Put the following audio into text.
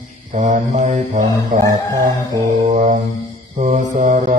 การไม่ทำบาปทั้งปวง Kusalā.